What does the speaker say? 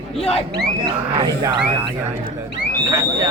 Ai ya, ya, ya.